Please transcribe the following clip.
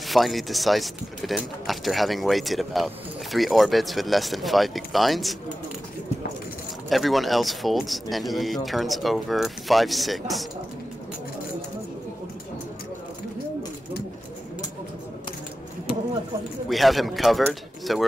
Finally decides to put it in after having waited about 3 orbits with less than 5 big blinds. Everyone else folds and he turns over 5-6. We have him covered, so we're